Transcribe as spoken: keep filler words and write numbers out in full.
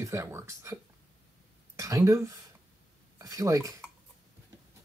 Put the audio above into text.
If that works. That kind of, I feel like.